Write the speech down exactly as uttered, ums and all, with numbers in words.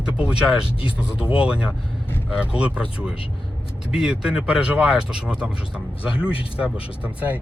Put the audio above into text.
Ти получаєш дійсно задоволення, е, коли працюєш. Тобі ти не переживаєш, то, що воно там щось там заглючить в тебе, щось там цей.